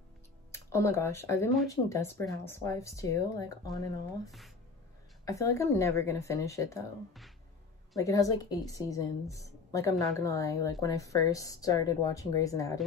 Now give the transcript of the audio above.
Oh my gosh, I've been watching Desperate Housewives too, like on and off. I feel like I'm never gonna finish it though. Like it has like 8 seasons. Like I'm not gonna lie, like when I first started watching Grey's Anatomy,